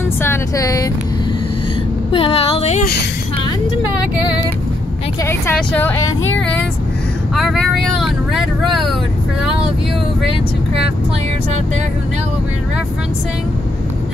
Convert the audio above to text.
Insanity. We have Aldi and Maggie, aka Taisho, and here is our very own Red Road for all of you Ranch and Craft players out there who know what we're referencing.